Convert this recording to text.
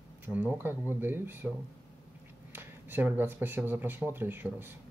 Ну, как бы, да и все. Всем, ребят, спасибо за просмотр еще раз.